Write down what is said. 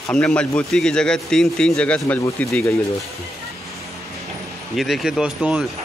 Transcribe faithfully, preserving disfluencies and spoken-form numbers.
हमने मजबूती की जगह तीन तीन जगह से मजबूती दी गई है दोस्तों। ये देखिए दोस्तों।